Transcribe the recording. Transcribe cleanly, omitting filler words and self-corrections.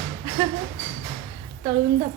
तळून.